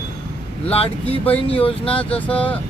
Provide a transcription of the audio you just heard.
लाडकी बहीण योजना जसं.